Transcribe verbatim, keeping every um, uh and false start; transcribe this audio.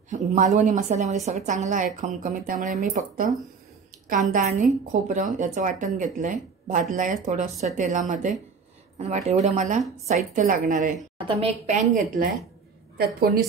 मालवणी मसाल्यामध्ये सगळं चांगलं आहे खमखमीत, त्यामुळे मी फक्त कांदा आणि खोबरं याचं वाटण घेतलं आहे, भाजलं आहे थोडंसं तेलामध्ये आणि वाट एवढं मला साहित्य लागणार आहे. आता मी एक पॅन घेतला आहे, त्यात फोडणी.